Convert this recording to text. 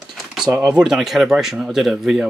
So I've already done a calibration. I did a video